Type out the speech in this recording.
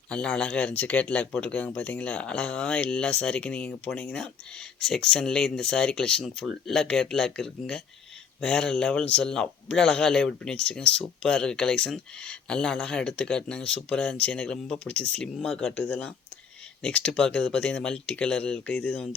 நல்லா அழகாக இருந்துச்சு. கேட்லாக் போட்டிருக்காங்க பார்த்தீங்களா? அழகாக எல்லா சாரிக்கும் நீங்கள் இங்கே போனீங்கன்னா செக்ஷனில் இந்த சாரீ கலெக்ஷனுக்கு ஃபுல்லாக கேட்லாக் இருக்குங்க. வேறு லெவல்னு சொல்லலாம். அவ்வளோ அழகாக லேபிள் பண்ணி வச்சுருக்காங்க. சூப்பராக இருக்குது கலெக்ஷன். நல்லா அழகாக எடுத்து காட்டினாங்க. சூப்பராக இருந்துச்சு. எனக்கு ரொம்ப பிடிச்சி ஸ்லிம்மாக காட்டுதெல்லாம். நெக்ஸ்ட்டு பார்க்குறது பார்த்தீங்கன்னா மல்டி கலர் இருக்குது. இது வந்து.